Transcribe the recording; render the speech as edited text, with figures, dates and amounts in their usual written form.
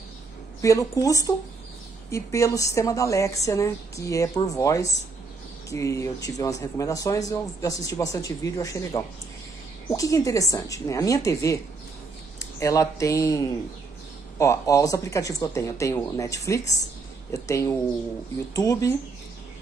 Pelo custo e pelo sistema da Alexa, né, que é por voz, que eu tive umas recomendações, eu assisti bastante vídeo, eu achei legal. O que que é interessante, né? A minha TV, ela tem, ó, os aplicativos que eu tenho. Eu tenho Netflix, eu tenho YouTube,